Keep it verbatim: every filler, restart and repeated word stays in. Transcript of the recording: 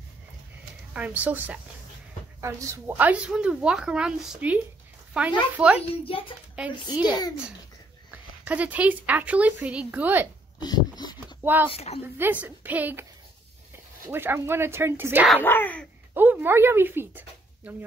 I'm so sad. I just, I just want to walk around the street, find a foot, and eat it. Because it tastes actually pretty good. While this pig, which I'm gonna turn to bacon. Oh, more yummy feet. Yum, yum.